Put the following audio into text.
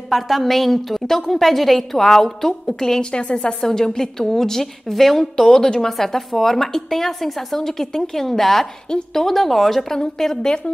Departamento. Então, com o pé direito alto, o cliente tem a sensação de amplitude, vê um todo de uma certa forma e tem a sensação de que tem que andar em toda a loja para não perder